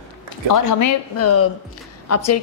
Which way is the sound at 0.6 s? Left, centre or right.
Left.